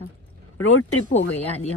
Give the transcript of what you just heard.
Road trip हो गई आधी।